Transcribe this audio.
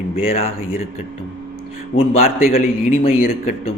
வேறாக இருக்கட்டும். உன் வார்த்தைகளில் இனிமை இருக்கட்டும்.